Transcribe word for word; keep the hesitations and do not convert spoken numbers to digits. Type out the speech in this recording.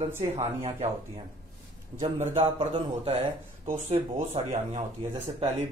से हानियां क्या होती हैं? जब मृदा अपरदन होता है तो उससे बहुत सारी हानियां होती है। जैसे पहली।